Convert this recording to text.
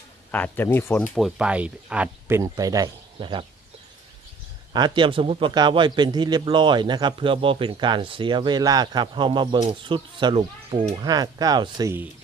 อาจจะมีฝนโปรยไปอาจเป็นไปได้นะครับ เตรียมสมุดปากกาไว้เป็นที่เรียบร้อยนะครับ เพื่อบ่เป็นการเสียเวลาครับเฮามาเบิงสุดสรุปปู 594